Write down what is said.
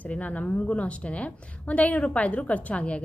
ಸರಿನಾ? ನಮಗೂ ಅಷ್ಟೇ, ಒಂದು 500 ರೂಪಾಯಿ ಇದ್ದರೂ ಖರ್ಚಾಗಿ ಆಗುತ್ತೆ.